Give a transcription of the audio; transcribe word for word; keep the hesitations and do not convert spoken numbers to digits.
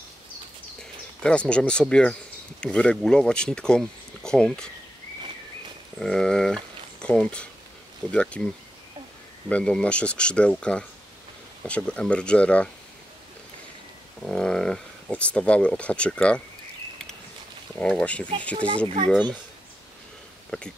Teraz możemy sobie wyregulować nitką kąt, e, kąt, pod jakim będą nasze skrzydełka naszego emergera e, odstawały od haczyka. O, właśnie widzicie, to zrobiłem. Taki